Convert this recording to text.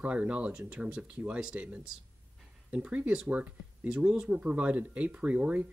Prior knowledge in terms of QI statements. In previous work, these rules were provided a priori